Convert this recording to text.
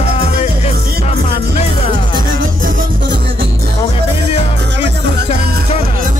De esta manera, con Emilio y su chanchona.